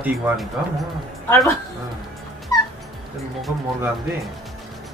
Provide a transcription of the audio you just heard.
뛰고 하니까 뭐. 알바. 응. 뭐가 모르간데.